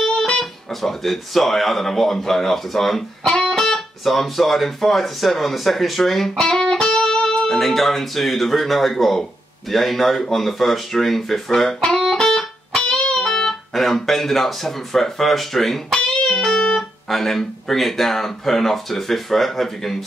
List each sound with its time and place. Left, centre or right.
0.0 s speech: centre
12.9 s speech: centre
16.0 s music: centre
16.4 s speech: centre